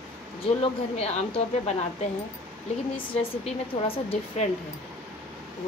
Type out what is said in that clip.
जो लोग घर में आमतौर पे बनाते हैं, लेकिन इस रेसिपी में थोड़ा सा डिफरेंट है।